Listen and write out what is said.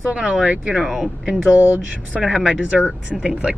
Still gonna like, you know, indulge. I'm still gonna have my desserts and things like